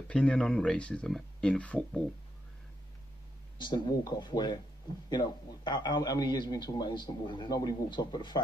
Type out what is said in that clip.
Opinion on racism in football. Instant walk-off where, you know, how many years have we been talking about instant walk-off? Nobody walks off, but the fact